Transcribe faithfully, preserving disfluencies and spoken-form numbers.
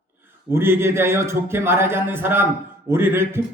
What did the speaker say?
우리에게 대하여 좋게 말하지 않는 사람, 우리를 핍